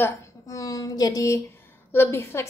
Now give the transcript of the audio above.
Jadi lebih fleksibel.